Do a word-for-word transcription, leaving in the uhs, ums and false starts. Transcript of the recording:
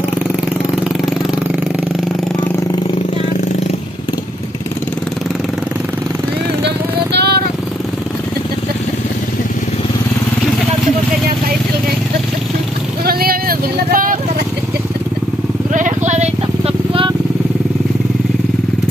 Hmm, damo motor. Kanya title ngayon. Mali kami na dumupar. Break lang ay tap-tap.